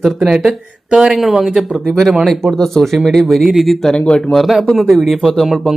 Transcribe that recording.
ചിത്രത്തിനായിട്ട് താരങ്ങൾ വാങ്ങിച്ച പ്രതിഫലമാണ് ഇപ്പോഴത്തെ സോഷ്യൽ മീഡിയ വലിയ രീതിയിൽ തരംഗമായിട്ട് മാറുന്നത്. അപ്പോൾ ഇന്നത്തെ വീഡിയോ ഭാഗത്ത് നമ്മൾ